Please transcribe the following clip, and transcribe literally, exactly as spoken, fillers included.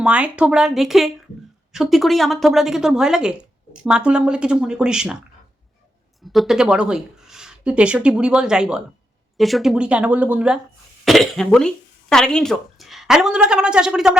মায়ের থোবড়া দেখে সত্যি করেই আমার থোবড়া দেখে তোর ভয় লাগে? মা তুললাম বলে কিছু মনে করিস না, তোর থেকে বড় হই। তুই তেষট্টি বুড়ি বল, যাই বল। তেষট্টি বুড়ি কেন বললো বন্ধুরা বলি, তার আগে ইন্ট্রো। হ্যালো বন্ধুরা, কেমন আছে? আশা করি তোমরা।